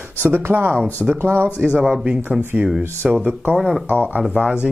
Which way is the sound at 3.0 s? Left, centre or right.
Centre.